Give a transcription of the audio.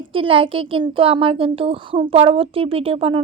একটি লাইকে কিন্তু আমার কিন্তু পরবর্তী ভিডিও বানানোর।